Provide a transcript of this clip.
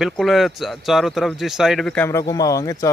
बिल्कुल चारों तरफ जिस साइड भी कैमरा घुमावांगे।